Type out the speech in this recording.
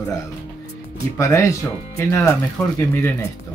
Y para eso, qué nada mejor que miren esto.